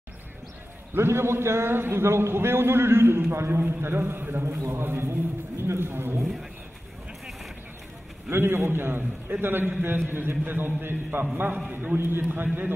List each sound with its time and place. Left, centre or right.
0.9 s a man's voice: right
4.5 s a man's voice: right
8.3 s a man's voice: right